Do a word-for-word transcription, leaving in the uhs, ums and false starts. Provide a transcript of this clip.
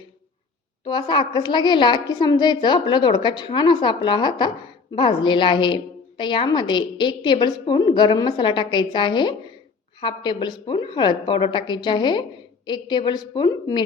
तो असा आकसला गेला की समजायचं आपला दोडका छान असा आपला हा आता भाजलेला आहे. तर यामध्ये एक टेबलस्पून गरम मसाला टाकायचा आहे, हाफ टेबलस्पून हळद पावडर टाकायची आहे, एक टेबलस्पून मीठ.